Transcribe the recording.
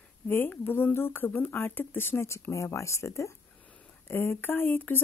Ve bulunduğu kabın artık dışına çıkmaya başladı. Gayet güzel.